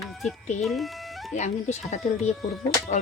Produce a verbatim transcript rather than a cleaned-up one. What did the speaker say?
দিচ্ছি তেল, আমি কিন্তু সাদা তেল দিয়ে করবো।